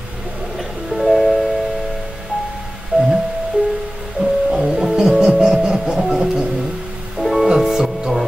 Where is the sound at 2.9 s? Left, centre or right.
Centre.